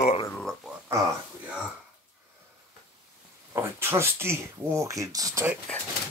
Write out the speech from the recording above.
Ah, yeah. My trusty walking stick.